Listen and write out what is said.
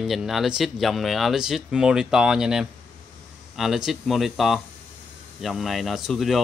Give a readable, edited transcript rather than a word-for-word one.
Nhìn Alesis, dòng này Alesis Monitor nha anh em. Alesis Monitor. Dòng này là Studio.